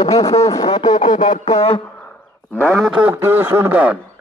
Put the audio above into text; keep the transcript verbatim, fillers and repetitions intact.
বিশেষ সতর্ক বার্তা, মনোযোগ দিয়ে শুনবেন।